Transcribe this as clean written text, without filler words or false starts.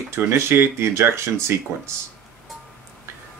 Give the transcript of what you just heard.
To initiate the injection sequence.